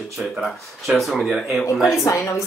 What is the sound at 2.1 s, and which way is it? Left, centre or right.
Speech, left.